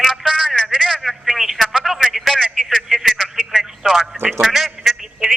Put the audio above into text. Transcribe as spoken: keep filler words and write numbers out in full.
Эмоционально заряжена, сценично, подробно, детально описывает все свои конфликтные ситуации. Так, так. Представляет себя представителем.